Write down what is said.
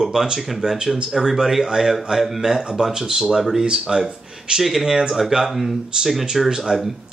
A bunch of conventions, everybody. I have met a bunch of celebrities. I've shaken hands. I've gotten signatures. I've